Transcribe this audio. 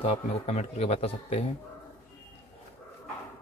तो आप मेरे को कमेंट करके बता सकते हैं।